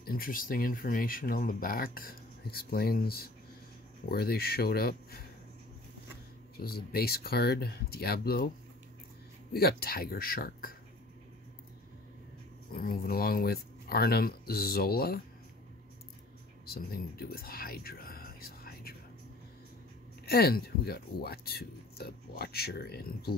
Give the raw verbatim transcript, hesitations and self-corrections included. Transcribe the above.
Interesting information on the back. Explains where they showed up. So this is a base card, Diablo. We got Tiger Shark. We're moving along with Arnim Zola. Something to do with Hydra. He's a Hydra. And we got Uatu, the Watcher in blue.